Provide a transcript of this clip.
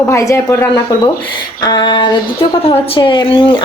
ভাইজা এরপর রান্না করব। আর দ্বিতীয় কথা হচ্ছে,